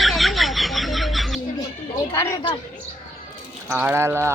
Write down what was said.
काढायला.